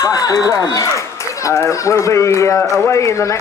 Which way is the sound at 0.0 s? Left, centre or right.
Left.